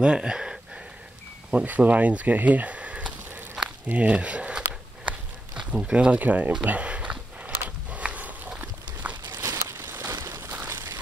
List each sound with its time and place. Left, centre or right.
0.0 s speech: centre
1.5 s speech: right
3.8 s walk: right
5.6 s speech: centre
6.1 s speech: right
6.6 s walk: right
9.3 s a sound: right